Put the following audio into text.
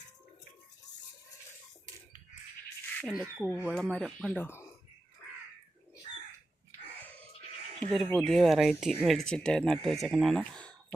എന്റെ കൂവളമരം കണ്ടോ? ഇതൊരു പുതിയ വെറൈറ്റി മേടിച്ചിട്ട് നട്ടു വെച്ചേക്കുന്നതാണ്.